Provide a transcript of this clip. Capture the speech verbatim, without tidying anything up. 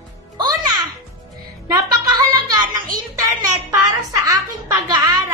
Una, napakahalaga ng internet para sa aking pag-aaral.